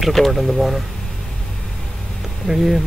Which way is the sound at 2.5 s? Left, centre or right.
Centre.